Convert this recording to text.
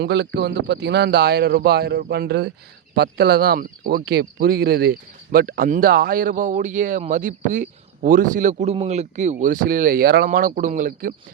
உங்களுக்கு வந்து பார்த்திங்கன்னா அந்த 1000 ரூபாய் 1000 ரூபான்றது பத்தலை தான், ஓகே புரிகிறது. பட் அந்த 1000 ரூபாவுடைய மதிப்பு ஒரு சில குடும்பங்களுக்கு, ஒரு சில இல்லை, ஏராளமான குடும்பங்களுக்கு.